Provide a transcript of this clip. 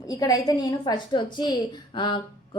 ఇక్కడైతే నేను ఫస్ట్ వచ్చి